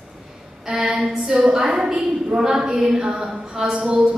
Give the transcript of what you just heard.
And so I have been brought up in a household.